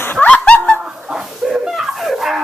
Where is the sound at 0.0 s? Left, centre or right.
Left.